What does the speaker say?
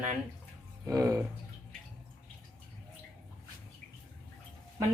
นั้น เออ